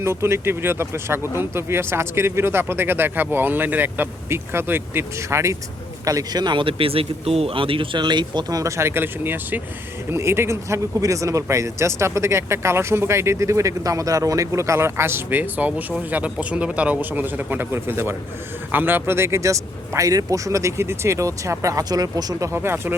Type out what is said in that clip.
নতুন একটি ভিডিওতে আপনাদের স্বাগতম। তো ভিউয়ার্স, আজকের এই ভিডিওতে আপনাদেরকে দেখাবো অনলাইনের একটা বিখ্যাত একটি শাড়ি কালেকশন। আমাদের পেজে কিন্তু, আমাদের ইউটিউব চ্যানেলে এই প্রথম আমরা শাড়ি কালেকশন নিয়ে আসছি এবং এটা কিন্তু থাকবে খুবই রিজনেবল প্রাইসে। জাস্ট আপনাদেরকে একটা কালার সম্পর্কে আইডিয়া দিয়ে দেবো। এটা কিন্তু আমাদের আরও অনেকগুলো কালার আসবে। সো অবশ্যই অবশ্যই যারা পছন্দ হবে তারা অবশ্যই আমাদের সাথে কন্ট্যাক্ট করে ফেলতে পারেন। আমরা আপনাদেরকে জাস্ট বাইরের পোর্শনটা দেখিয়ে দিচ্ছি। এটা হচ্ছে আপনার আঁচলের পোর্শনটা হবে। আঁচলের।